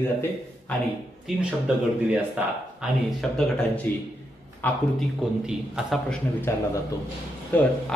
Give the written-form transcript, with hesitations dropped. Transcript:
जाते आणि तीन शब्दगट दिले असतात आणि शब्दगटांची आकृती कोणती असा प्रश्न विचारला जातो. तर.